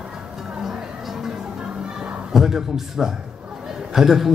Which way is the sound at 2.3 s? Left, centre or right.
Centre.